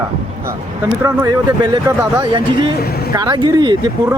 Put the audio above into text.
तर मित्रांनो, हे होते बेलेकर दादा. यांची जी कारागिरी आहे ती पूर्ण.